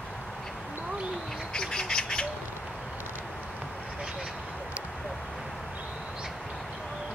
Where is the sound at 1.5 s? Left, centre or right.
Centre.